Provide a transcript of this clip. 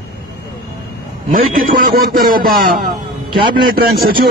Mic ಕಿತ್ಕೊಳಕ್ ಹೋಗ್ತಾರೆ ಒಬ್ಬ cabinet rank ಸಚಿವರು.